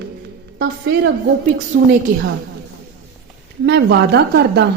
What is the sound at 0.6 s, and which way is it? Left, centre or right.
A woman's voice, right.